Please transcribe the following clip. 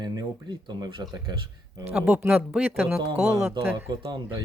Не опліт, то ми вже таке ж. Або б надбите, котам, надколоте. Да, котам.